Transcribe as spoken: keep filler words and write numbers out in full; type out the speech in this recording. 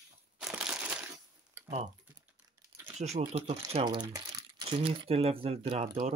O, przyszło to, co chciałem. Cienisty lew z Eldrador.